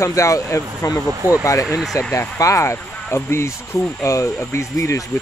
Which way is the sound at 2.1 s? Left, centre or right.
Left.